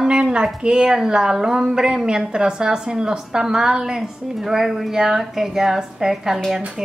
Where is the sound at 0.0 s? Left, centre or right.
Right.